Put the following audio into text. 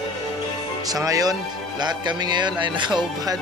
Sa ngayon, lahat kami ngayon ay nakaubad.